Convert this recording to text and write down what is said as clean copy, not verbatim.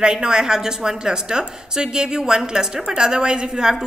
Right now I have just one cluster, so it gave you one cluster, but otherwise if you have two